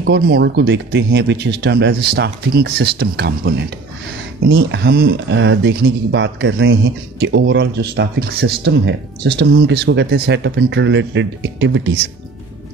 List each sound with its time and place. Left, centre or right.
0.0 s speech: right